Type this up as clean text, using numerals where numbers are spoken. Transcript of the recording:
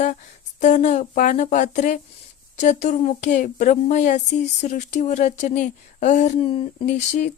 स्तन पानपात्रे चतुर्मुखे ब्रह्मयासी सृष्टी रचने अहर्निशी.